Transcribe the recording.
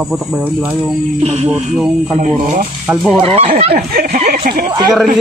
Paputok ba yun, di ba? Yung kalburo. Kalburo? Sigarilyo.